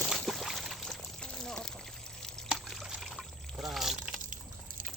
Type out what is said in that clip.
Ano ako? Parang.